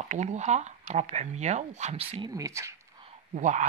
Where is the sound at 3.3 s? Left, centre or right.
Right.